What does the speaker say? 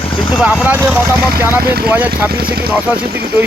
কিন্তু আপনাদের মতামত জানাবেন, 2026-এ কি নওশাদ সিদ্দিকী জয়ী?